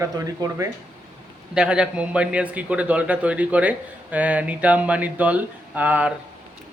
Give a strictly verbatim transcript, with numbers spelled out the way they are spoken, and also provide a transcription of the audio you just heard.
তৈরি করবে। দেখা যাক মুম্বাই ইন্ডিয়ান্স কী করে দলটা তৈরি করে, নীতা আম্বানির দল। আর।